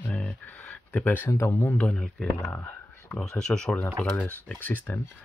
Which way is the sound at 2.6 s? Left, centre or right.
Left.